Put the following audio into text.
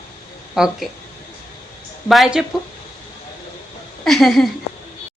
Okay, bye చెప్పు.